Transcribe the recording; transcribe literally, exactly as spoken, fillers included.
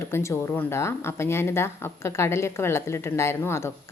ചോറ് കൊണ്ടുപോകാം. അപ്പം ഞാനിതാ ഒക്കെ കടലയൊക്കെ വെള്ളത്തിലിട്ടുണ്ടായിരുന്നു. അതൊക്കെ.